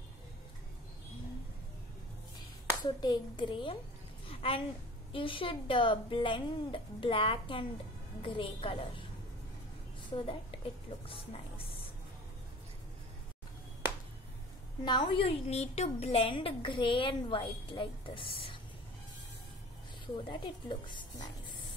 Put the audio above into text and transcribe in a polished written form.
So take grey and you should blend black and grey color so that it looks nice. Now you need to blend grey and white like this so that it looks nice.